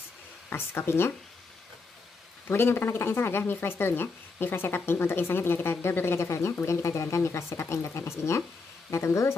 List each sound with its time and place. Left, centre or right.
0.5 s speech: left
2.4 s speech: left